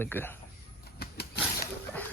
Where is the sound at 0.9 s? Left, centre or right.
Left.